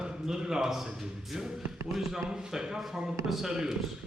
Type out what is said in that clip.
Bunları rahatsız edebiliyor. O yüzden mutlaka pamukla sarıyoruz.